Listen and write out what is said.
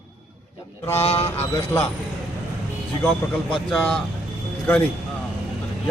15 ऑगस्टला जिगाव प्रकल्पाच्या ठिकाणी.